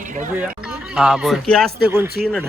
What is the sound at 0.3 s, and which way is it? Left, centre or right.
Speech, centre.